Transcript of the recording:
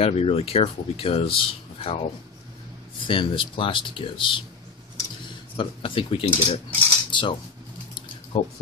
Got to be really careful because of how thin this plastic is. But I think we can get it. So hopefully.